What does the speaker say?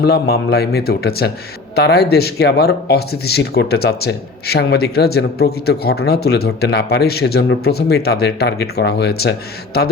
মামলায় মেতে উঠেছেন। তারাই দেশকে আবার অস্থিতিশীল করতে চাচ্ছে। সাংবাদিকরা যেন প্রকৃত ঘটনা তুলে ধরতে না পারে সেজন্য প্রথমেই তাদের টার্গেট করা হয়েছে। তাদের।